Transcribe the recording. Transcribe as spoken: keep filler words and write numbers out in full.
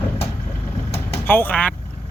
เผาขาด